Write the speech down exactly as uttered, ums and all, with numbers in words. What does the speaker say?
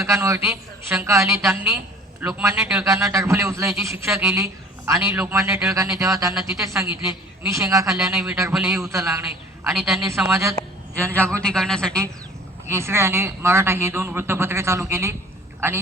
टिळकांवरती शंका आली. त्यांनी लोकमान्य टिळकांना टरफले उचलायची शिक्षा केली आणि लोकमान्य टिळकांनी तेव्हा त्यांना तिथेच सांगितले, मी शेंगा खाल्ल्या नाही, मी टरफलेही उचलणार नाही. आणि त्यांनी समाजात जनजागृती करण्यासाठी केसरी आणि मराठा ही दोन वृत्तपत्रे चालू केली आणि.